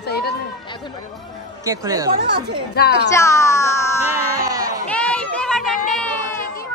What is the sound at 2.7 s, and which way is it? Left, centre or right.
Speech, left.